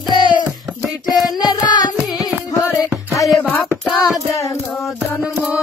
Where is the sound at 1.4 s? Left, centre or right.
Left.